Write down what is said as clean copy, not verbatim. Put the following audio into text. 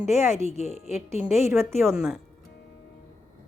അരികെ 8-ന്റെ 21.